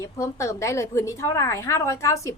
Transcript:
เพิ่มเติมได้เลยผืนนี้เท่าไหร่ 590